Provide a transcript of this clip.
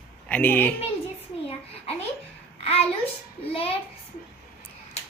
आणि ग्रीन मिरची स्मिया आणि आलूश लेट.